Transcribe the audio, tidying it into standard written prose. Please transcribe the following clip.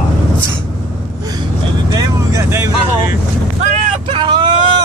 And the devil, we got David over here.